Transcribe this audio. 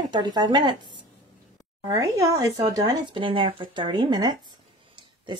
35 minutes. All right, y'all, it's all done. It's been in there for 30 minutes. This